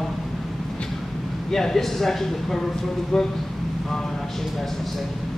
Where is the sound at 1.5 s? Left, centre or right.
Centre.